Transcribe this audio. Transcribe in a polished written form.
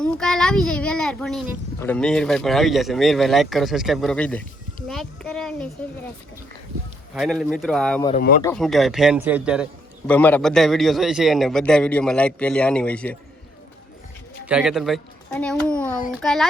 હું કાલ આવી જઈ વહેલા ભણીને. આપણે મિહિરભાઈ પણ આવી ગયા છે. મિહિરભાઈ, લાઈક કરો, સબસ્ક્રાઈબ કરો, કહી દે. લાઈક કરો અને સબસ્ક્રાઇબ કરો. ફાઇનલી મિત્રો, આ અમારો મોટો, શું કહેવાય, ફેન છે. અત્યારે અમારા બધા વિડીયો જોઈ છે અને બધા વિડીયોમાં લાઈક પેલી આની હોય છે. ક્યાં કેતનભાઈ? અને હું કાલ.